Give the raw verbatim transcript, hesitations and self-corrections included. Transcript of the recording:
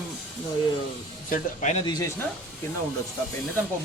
Shed పైన తీసేసిన కింద ఉండొచ్చు, తప్పేం లేదు. దానికి.